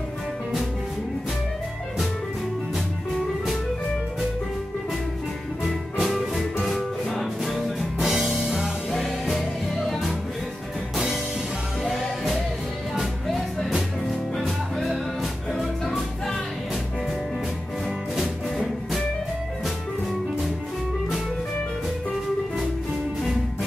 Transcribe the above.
I'm crazy. Yeah, I'm crazy. Yeah, I'm crazy. When I heard her tongue tied.